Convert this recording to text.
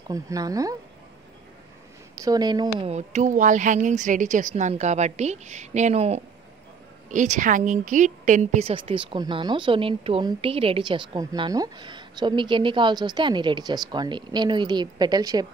చేసుకుంటున్నాను. సో నేను 2 wall hangings ready చేస్తున్నాను కాబట్టి నేను ఈచ్ హ్యాంగింగ్కి 10 పీసెస్ తీసుకుంటున్నాను. సో నేను 20 రెడీ చేసుకుంటున్నాను. సో మీకు ఎన్ని కావాల్సి వస్తే అన్ని రెడీ చేసుకోండి. నేను ఇది పెటల్ షేప్.